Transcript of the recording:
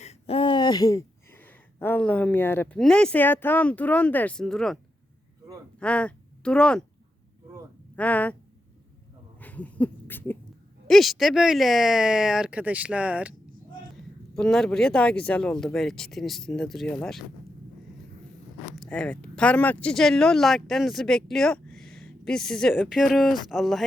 Ay. Allah'ım yarabbim. Neyse ya, tamam, drone dersin, drone. Drone. Ha, drone. Drone. Ha. Tamam. İşte böyle arkadaşlar. Bunlar buraya daha güzel oldu. Böyle çitin üstünde duruyorlar. Evet. Parmakçı Cello like'larınızı bekliyor. Biz sizi öpüyoruz. Allah'a